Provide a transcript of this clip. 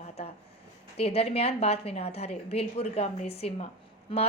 હતા. તે દરમિયાન બાતમીના આધારે ભેલપુર ગામની સીમમાં.